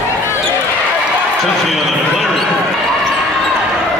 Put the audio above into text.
Tatiana McClary.